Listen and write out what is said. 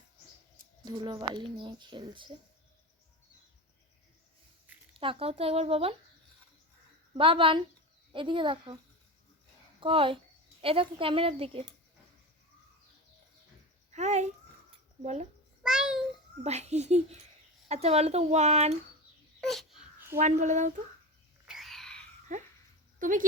ধুলো বালি নিয়ে খেলছে। তাকাও তো একবার বাবান, বাবান এদিকে দেখো, কয় এ দেখো ক্যামেরার দিকে। হাই বলো, বাই বাই। আচ্ছা বলো তো, ওয়ান ওয়ান বলে দাও তো। হ্যাঁ, তুমি কি?